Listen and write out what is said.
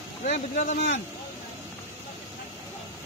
Pre, bidra naman.